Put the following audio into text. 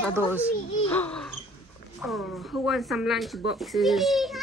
Are those? Oh, who wants some lunch boxes?